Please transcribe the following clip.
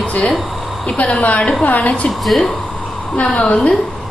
இப்போ நம்ம அடுப்பை அணைச்சிட்டு நம்ம வந்து